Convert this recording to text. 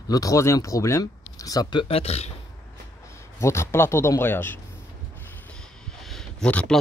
Le troisième problème, ça peut être votre plateau d'embrayage. Votre plateau.